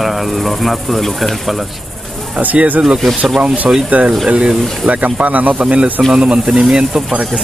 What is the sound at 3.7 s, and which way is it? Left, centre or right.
Speech, right.